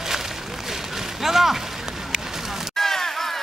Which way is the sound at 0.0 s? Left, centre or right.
Centre.